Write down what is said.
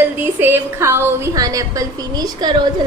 जल्दी सेब खाओ, विहान एप्पल फिनिश करो।